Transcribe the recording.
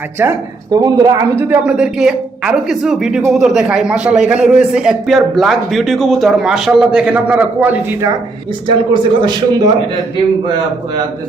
আচ্ছা, তো বন্ধুরা, আমি যদি আপনাদেরকে আরো কিছু বিউটি কবুতর দেখাই, মাশাআল্লাহ এখানে রয়েছে এক pair black beauty কবুতর। মাশাআল্লাহ দেখেন আপনারা কোয়ালিটিটা, স্ট্যান্ড করছে কত সুন্দর। এটা ডিম।